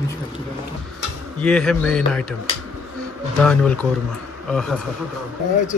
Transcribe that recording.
ये है main item, दानवल korma.